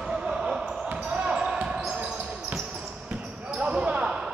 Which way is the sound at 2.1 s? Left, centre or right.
Right.